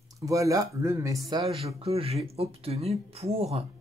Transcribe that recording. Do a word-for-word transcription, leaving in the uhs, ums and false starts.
Voilà le message que j'ai obtenu pour